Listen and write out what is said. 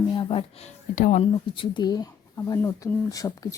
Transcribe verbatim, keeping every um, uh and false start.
আমি আবার এটা অন্য কিছু দিয়ে আবার নতুন সব কিছু।